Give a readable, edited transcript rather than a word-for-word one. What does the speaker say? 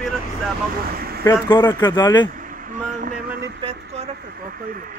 Pet koraka dalje. Ma nema ni pet koraka, koliko ima?